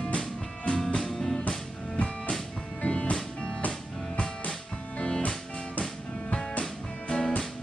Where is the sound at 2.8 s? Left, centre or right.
Left.